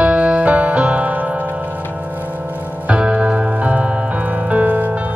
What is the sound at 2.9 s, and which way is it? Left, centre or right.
Music, right.